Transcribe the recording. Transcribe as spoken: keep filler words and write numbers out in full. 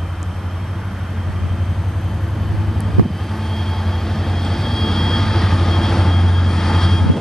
(no speech)